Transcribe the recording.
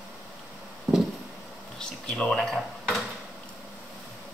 10 กิโลนะครับ